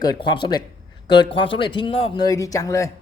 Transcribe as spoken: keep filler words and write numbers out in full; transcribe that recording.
เกิดความสำเร็จ เกิดความสำเร็จที่งอกเงยดีจังเลย